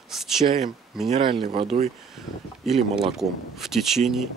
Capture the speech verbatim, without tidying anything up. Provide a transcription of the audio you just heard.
С чаем, минеральной водой или молоком в течение.